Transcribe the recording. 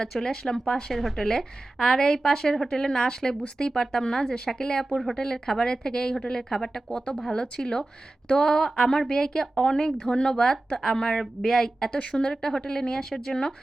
চলে আসলাম পাশের হোটেলে। আর এই পাশের হোটেলে না আসলে বুঝতেই পারতাম না যে শাকিলা আপুর হোটেলের খাবারের থেকে এই হোটেলের খাবারটা কত ভালো ছিল। তো আমার বেয়াইকে অনেক ধন্যবাদ আমার বেয়াই এত সুন্দর একটা হোটেলে নিয়ে আসার জন্য।